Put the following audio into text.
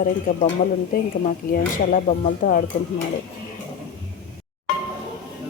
ఇంకా బొమ్మలు ఉంటే ఇంకా మాకు యాంష్ అలా బొమ్మలతో ఆడుకుంటున్నాడు.